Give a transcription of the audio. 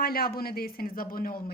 Hala abone değilseniz abone olmayı,